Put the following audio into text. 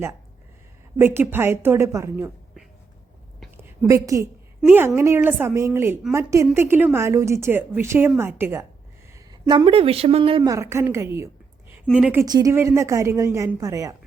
Becky ഭയത്തോടെ പറഞ്ഞു. Becky, നീ അങ്ങനെയുള്ള സമയങ്ങളിൽ മറ്റെന്തെങ്കിലും ആലോചിച്ച് വിഷയം മാറ്റുക. നമ്മുടെ വിഷമങ്ങൾ മറക്കാൻ കഴിയും. നിനക്ക് ചിരി വരുന്ന കാര്യങ്ങൾ ഞാൻ പറയാം.